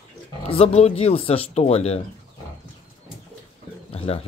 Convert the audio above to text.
Заблудился, что ли? Гля,